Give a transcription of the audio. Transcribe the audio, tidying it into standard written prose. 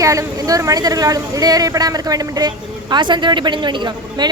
எந்த ஒரு மனிதர்களாலும் இடையூறு ஏற்படாமல் இருக்க வேண்டும் என்று ஆசான் திருவடி பணிந்து வேண்டுகிறோம். மேலும்.